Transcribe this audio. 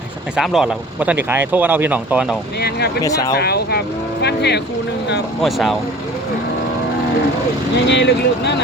ไอ้สามหลอดล่ะว่าท่านได้ขายโทษกันเอาพี่น้องตอนเอา แมนครับเป็น แม่สาว สาวครับฟันแท้คู่หนึ่งครับ โอ้ยสาว ใหญ่ๆลึกๆนั่น